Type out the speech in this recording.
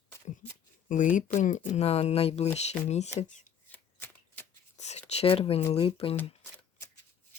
Липень на найближчий місяць. Це червень, липень.